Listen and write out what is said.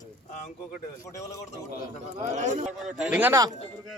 ఇంకొకటి. లింగన్న.